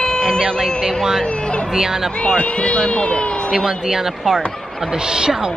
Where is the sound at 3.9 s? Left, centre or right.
Centre.